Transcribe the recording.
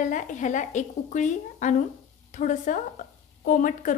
ह्याला एक उकळी आणून थोडंसं कोमट करून.